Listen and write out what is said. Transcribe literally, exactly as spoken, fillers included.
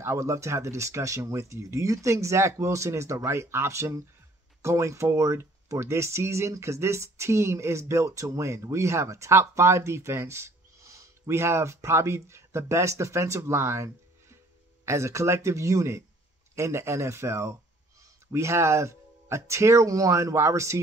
I would love to have the discussion with you. Do you think Zach Wilson is the right option going forward for this season? Because this team is built to win. We have a top five defense. We have probably the best defensive line as a collective unit in the N F L. We have a tier one wide receiver.